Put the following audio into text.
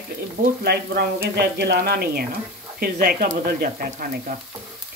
बहुत light brown हो गया, ज़्यादा जलाना नहीं है ना, फिर जायका बदल जाता है खाने का।